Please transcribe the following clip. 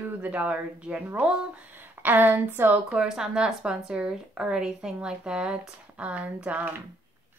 The Dollar General. And so, of course, I'm not sponsored or anything like that. And,